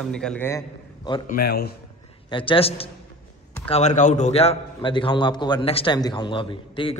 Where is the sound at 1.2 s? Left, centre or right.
Left.